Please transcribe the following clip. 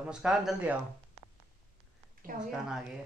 मुस्कान जल्दी आओ। क्या हो गया? मुस्कान आ गई।